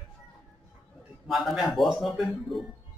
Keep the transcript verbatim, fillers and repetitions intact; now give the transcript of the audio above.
Vou ter que matar minha bosta, senão eu perco o jogo.